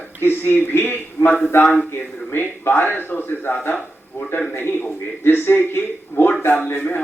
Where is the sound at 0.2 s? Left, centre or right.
Left.